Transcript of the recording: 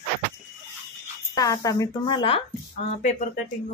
आता मी तुम्हाला paper cutting.